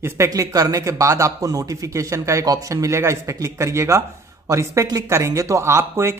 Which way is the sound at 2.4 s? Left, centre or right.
Right.